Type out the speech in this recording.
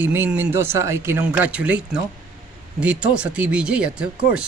Maine Mendoza ay kinongratulate, no, dito sa TVJ at of course.